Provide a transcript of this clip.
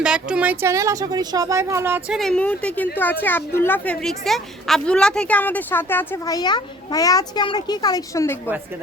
Back to my channel. আশা করি সবাই ভালো আছেন। এই মুহূর্তে কিন্তু আছে আব্দুল্লাহ ফেব্রিক্সে। আব্দুল্লাহ থেকে আমাদের সাথে আছে ভাইয়া। ভাইয়া, আজকে আমরা কি কালেকশন দেখব? আজকে।